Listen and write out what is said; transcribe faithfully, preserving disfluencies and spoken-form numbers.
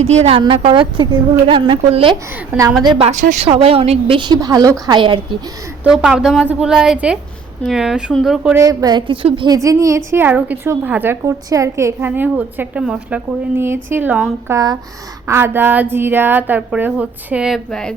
দিয়ে রান্না করার থেকে এভাবে রান্না করলে মানে আমাদের বাসার সবাই অনেক বেশি ভালো খায় আর কি। তো পাবদা মাছগুলো এই যে সুন্দর করে কিছু ভেজে নিয়েছি, আরও কিছু ভাজা করছি আর কি। এখানে হচ্ছে একটা মশলা করে নিয়েছি, লঙ্কা, আদা, জিরা, তারপরে হচ্ছে।